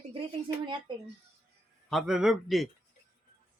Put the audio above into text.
Greetings mo ni ating. Happy birthday.